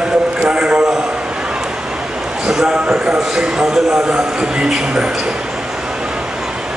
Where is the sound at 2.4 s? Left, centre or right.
Centre.